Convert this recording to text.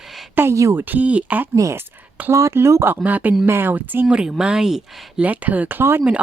แต่อยู่ที่แอกเนสคลอดลูกออกมาเป็นแมวจริงหรือไม่ และเธอคลอดมัน